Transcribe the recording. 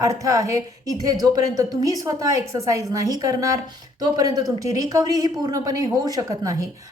अर्थ आहे इथे जोपर्यंत तुम्ही स्वतः एक्सरसाइज नाही करणार तोपर्यंत तुमची रिकव्हरीही पूर्णपणे होऊ शकत नाही.